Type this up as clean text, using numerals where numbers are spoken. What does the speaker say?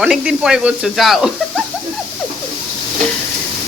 অনেকদিন পরে করছো, যাও।